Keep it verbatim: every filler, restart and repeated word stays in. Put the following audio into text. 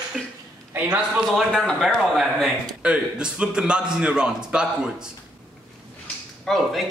Hey, you're not supposed to look down the barrel of that thing. Hey, just flip the magazine around. It's backwards. Oh, thank